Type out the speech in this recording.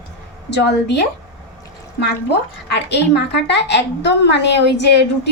জল দিয়ে মাখবো। আর এই মাখাটা একদম মানে ওই যে রুটি।